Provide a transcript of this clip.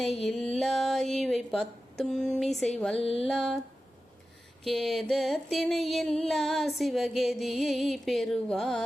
இல்லா இவை பத்தும் இசை வல்லார் கேத திணையில்லா சிவகதியை பெறுவார்.